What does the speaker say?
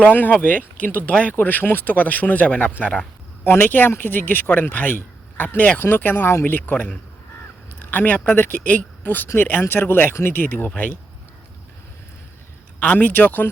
Long হবে, কিন্তু দয়া করে সমস্ত কথা শুনে যাবেন আপনারা। অনেকে আমাকে জিজ্ঞেস করেন, ভাই আপনি এখনও কেন আওয়ামী লীগ করেন? আমি আপনাদেরকে এই প্রশ্নের অ্যান্সারগুলো এখনই দিয়ে দিব ভাই। আমি যখন